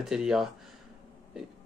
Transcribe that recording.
Material.